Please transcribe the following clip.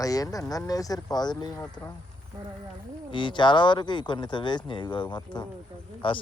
ఏంటి అన్నీ వేసారు పాదులు మాత్రం. ఈ చాలా వరకు ఈ కొన్ని తవ్వేసినాయి ఇగో మొత్తం.